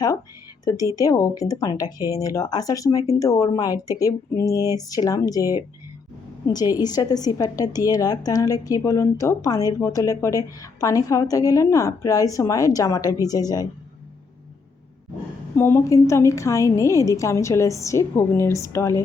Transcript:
খাও। তো দিতে ও কিন্তু পানিটা খেয়ে নিল। আসার সময় কিন্তু ওর মায়ের থেকে নিয়ে এসেছিলাম যে যে ইসরাতে সিফাতটা দিয়ে রাখ, তাহলে কী বলুন তো, পানির বোতলে করে পানি খাওয়াতে গেলে না প্রায় সময় জামাটা ভিজে যায়। মোমো কিন্তু আমি খাইনি। এদিকে আমি চলে এসেছি ঘুগনির স্টলে।